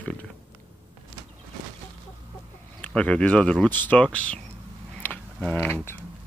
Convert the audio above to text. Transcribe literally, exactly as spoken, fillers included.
Will do. Okay, these are the rootstocks, and.